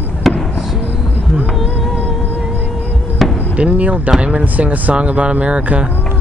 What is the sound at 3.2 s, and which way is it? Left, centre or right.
Chop, centre.